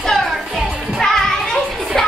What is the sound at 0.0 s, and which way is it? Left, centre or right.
Music, centre.